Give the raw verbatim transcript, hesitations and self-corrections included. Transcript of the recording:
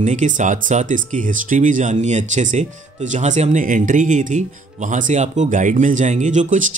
के साथ साथ इसकी हिस्ट्री भी जाननी है अच्छे से, तो जहाँ से हमने एंट्री की थी वहाँ से आपको गाइड मिल जाएंगे जो कुछ।